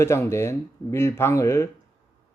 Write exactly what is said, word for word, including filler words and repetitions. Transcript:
저장된 밀방을.